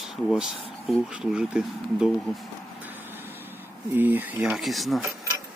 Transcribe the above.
У вас плуг служити довго і якісно.